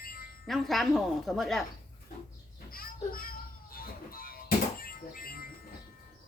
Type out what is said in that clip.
นั่งสามห่อก็หมดแล้ว